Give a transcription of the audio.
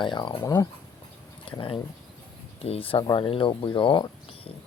ရအောင်ပေါ့နော်ခဏဒီ subscribe လေးလုပ်ပြီးတော့ဒီ